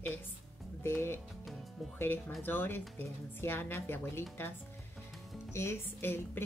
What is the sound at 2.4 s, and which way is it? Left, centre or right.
A woman's voice, left.